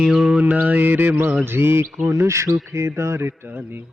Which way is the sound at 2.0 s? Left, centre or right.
Right.